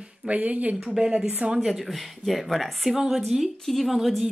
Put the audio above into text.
Vous voyez, il y a une poubelle à descendre, voilà, c'est vendredi. Qui dit vendredi